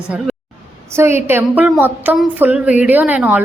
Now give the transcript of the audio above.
So ఈ temple మొత్తం full video నేను.